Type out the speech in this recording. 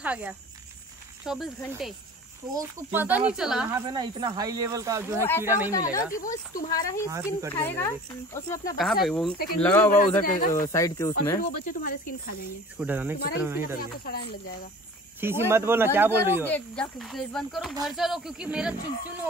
खा गया 24 घंटे। वो उसको पता नहीं चला। यहाँ पे ना इतना हाई लेवल का जो है कीड़ा नहीं मिलेगा कि वो तुम्हारा ही स्किन खाएगा, उसमें अपना कहाँ पे वो लगा होगा उधर के साइड के उसमें, वो बच्चे तुम्हारे स्किन खा जाएंगे। इसको डराने के चक्कर में नहीं डर गया। सड़ाने लग जाएगा। छी मत बोलना, क्या बोल रही हो? गेट बंद करो, घर चलो, क्योंकि मेरा चुनचुन।